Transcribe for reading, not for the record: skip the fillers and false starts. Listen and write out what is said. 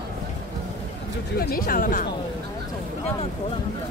这没啥了吧？应该到头了。